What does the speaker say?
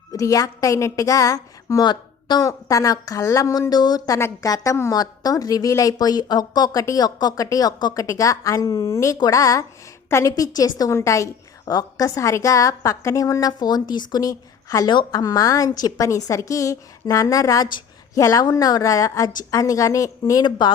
React అయినట్టుగా మొత్తం తన కళ్ళ ముందు తన గతం మొత్తం రివీల్ అయిపోయి ఒక్కొక్కటి ఒక్కొక్కటి ఒక్కొక్కటిగా అన్నీ కూడా కనిపించేస్తూ ఉంటాయి. ఒక్కసారిగా పక్కనే ఉన్న ఫోన్ తీసుకుని హలో అమ్మా అని చెప్పనేసరికి, నాన్న రాజ్ ఎలా ఉన్నావు రాజ్ అనగానే నేను.